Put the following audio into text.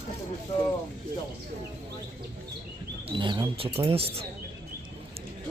Nie wiem, co to jest.